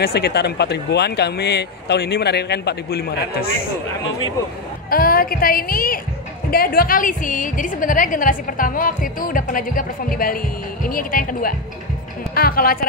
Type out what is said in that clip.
Sekitar 4 ribuan, kami tahun ini menargetkan 4.500. Kita ini udah dua kali sih. Jadi sebenarnya generasi pertama waktu itu udah pernah juga perform di Bali. Ini kita yang kedua. Kalau acara